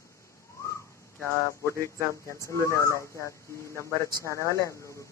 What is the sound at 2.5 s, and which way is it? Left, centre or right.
Speech, left.